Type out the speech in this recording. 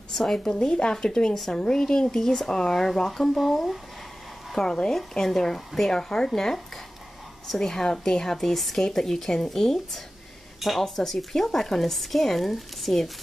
So I believe after doing some reading, these are Rocambole garlic, and they are hard neck. So they have the scape that you can eat, but also as you peel back on the skin, see,